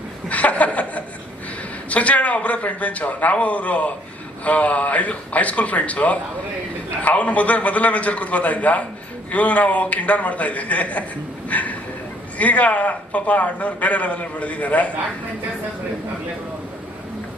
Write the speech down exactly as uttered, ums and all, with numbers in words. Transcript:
ಸುಚಿ ಅಣ್ಣ ಒಬ್ಬರೇ front bench. ನಾವು ಅವರು high school friends. ಅವನು ಮೊದಲ ಮೊದಲನೇ ಬೆಂಚಲ್ಲಿ ಕೂತ್ಕೋತಾ ಇದ್ದ, ಇವನು ನಾವು ಕಿಂಡಲ್ ಮಾಡ್ತಾ ಇದ್ವಿ. ಈಗ ಪಾಪ ಅಣ್ಣವ್ರು ಬೇರೆ ಲೆವೆಲ್ ಬೆಳೆದಿದ್ದಾರೆ.